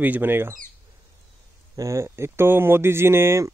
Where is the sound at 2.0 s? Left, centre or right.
Right.